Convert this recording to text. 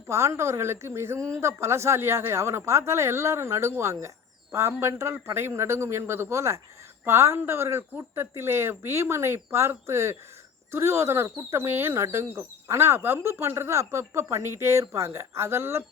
பாண்டவர்களுக்கு மிகுந்த பலசாலியாக, அவனை பார்த்தாலே எல்லாரும் நடுங்குவாங்க. பாம்பென்றால் படையும் நடுங்கும் என்பது போல பாண்டவர்கள் கூட்டத்திலே பீமனை பார்த்து துரியோதனர் கூட்டமே நடுங்கும். ஆனால் வம்பு பண்ணுறது அப்பப்போ பண்ணிக்கிட்டே இருப்பாங்க. அதெல்லாம்.